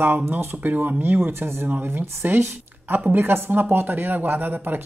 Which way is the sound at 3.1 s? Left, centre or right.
Right.